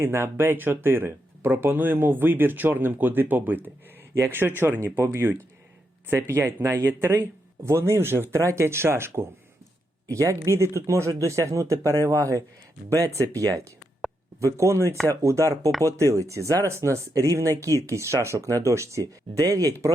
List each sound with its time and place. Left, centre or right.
0.0 s speech: right